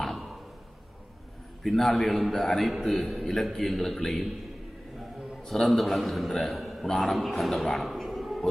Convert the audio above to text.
பின்னால் எழுந்த அனைத்து இலக்கியங்களுக்குள்ளேயும் சிறந்து விளங்குகின்ற புராணம் கந்தபுராணம்.